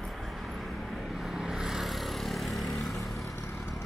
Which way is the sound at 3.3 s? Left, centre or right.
Left.